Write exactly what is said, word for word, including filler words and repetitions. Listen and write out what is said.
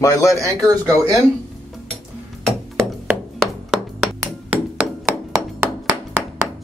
My lead anchors go in.